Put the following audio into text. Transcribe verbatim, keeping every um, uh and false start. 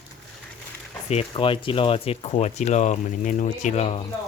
เศษกอยจิรอเศษขัวจิรอมื้อนี้เมนูจิรอ